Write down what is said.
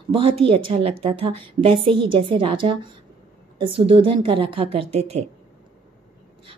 बहुत ही अच्छा लगता था, वैसे ही जैसे राजा सुधोधन का रखा करते थे।